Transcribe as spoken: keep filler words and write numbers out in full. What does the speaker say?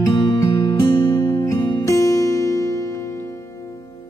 (no speech)